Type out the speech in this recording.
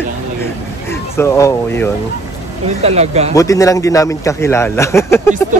So, oo, yun. Yun talaga. Buti na lang din namin kakilala.